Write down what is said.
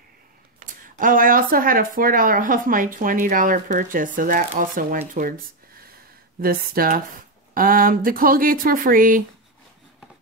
Oh, I also had a $4 off my $20 purchase, so that also went towards this stuff. The Colgates were free.